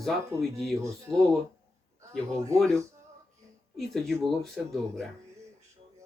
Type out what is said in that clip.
Заповіді, Його слово, Його волю, і тоді було б все добре.